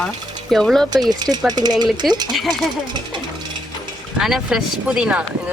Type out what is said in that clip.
எவ்வளோ பெரிய எஸ்டேட் பார்த்தீங்களா எங்களுக்கு? ஆனால் ஃப்ரெஷ் புதினா. இது.